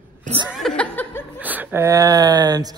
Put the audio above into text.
And